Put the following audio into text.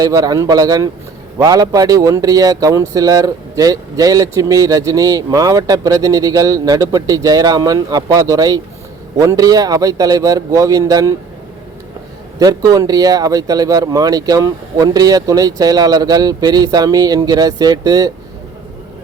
தலைவர் அன்பழகன், வாழப்பாடி ஒன்றிய கவுன்சிலர் ஜெயலட்சுமி ரஜினி, மாவட்ட பிரதிநிதிகள் நடுப்பட்டி ஜெயராமன், அப்பாதுரை, ஒன்றிய அவைத்தலைவர் கோவிந்தன், தெற்கு ஒன்றிய அவைத்தலைவர் மாணிக்கம், ஒன்றிய துணை செயலாளர்கள் பெரியசாமி என்கிற சேட்டு.